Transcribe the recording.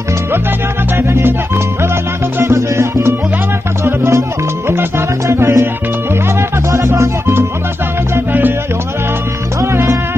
Yo tenía una pequeñita que bailando se mecía, mudaba el paso de pronto, no pensaba y se caía, mudaba el paso de pronto, no pensaba y se caía. Yo.